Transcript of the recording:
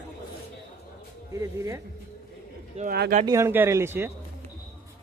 ધીરે ધીરે. જો આ ગાડી હણગારેલી છે.